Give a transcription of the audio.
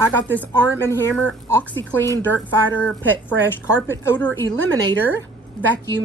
I got this Arm & Hammer OxiClean Dirt Fighter Pet Fresh Carpet Odor Eliminator Vacuum